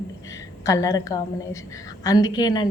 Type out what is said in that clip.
Colour combination. అందుకేనండి.